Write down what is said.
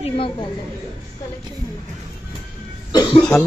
Remark ভালো লাগে, collection ভালো। ভালো।